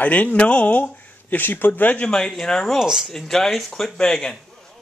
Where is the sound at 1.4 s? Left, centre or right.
Left.